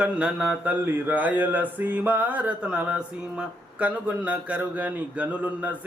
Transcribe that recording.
కన్న నా తల్లి రాయలసీమ రతనాల సీమ, కనుగొన్న కరుగని గనులున్న.